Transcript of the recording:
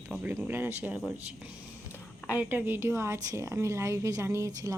প্রবলেমগুলো না শেয়ার করছি। আর একটা ভিডিও আছে, আমি লাইভে জানিয়েছিলাম।